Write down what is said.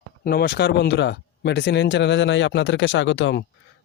নমস্কার বন্ধুরা, medicine in চ্যানেলে জানাই আপনাদেরকে স্বাগতম।